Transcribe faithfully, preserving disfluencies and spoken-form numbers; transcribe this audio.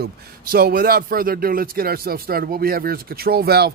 So without further ado, let's get ourselves started. What we have here is a control valve.